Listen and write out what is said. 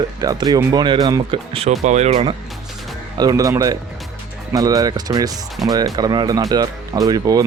രാത്രി 9 മണി വരെ നമുക്ക് ഷോപ്പ് അവൈലബിൾ ആണ്. അതുകൊണ്ട് നമ്മുടെ നല്ലതായ കസ്റ്റമേഴ്സ്, നമ്മുടെ കടമ്പനാട് നാട്ടുകാർ അതുവഴി പോകുന്ന.